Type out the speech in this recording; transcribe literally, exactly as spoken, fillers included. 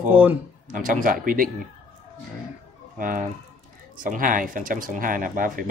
Nằm trong giải quy định. Và sóng hài, phần trăm sóng hài là ba phẩy.